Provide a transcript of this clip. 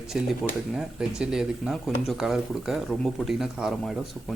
Chilli போட்டுக்கங்க. Red chilli எதுக்குன்னா கொஞ்சம் கலர் கொடுக்க, ரொம்ப போட்டிங்கன்னா காரமாயிடும். ஸோ.